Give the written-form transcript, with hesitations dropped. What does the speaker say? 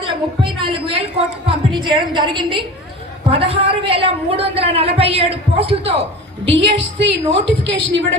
34,000 కోట్లు పంపిణీ చేయడం జరిగింది. 16,347 పోస్టులతో డిఎస్సి నోటిఫికేషన్ ఇవ్వడం.